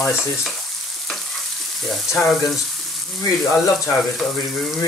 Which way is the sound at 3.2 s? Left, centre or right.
Left.